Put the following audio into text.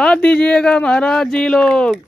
दीजिएगा महाराज जी लोग।